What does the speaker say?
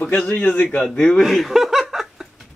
Покажи язика, диви.